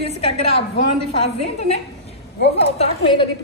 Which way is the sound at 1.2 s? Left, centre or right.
Left.